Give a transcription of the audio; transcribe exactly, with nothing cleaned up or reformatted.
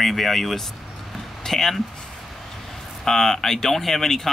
Value is ten. Uh, I don't have any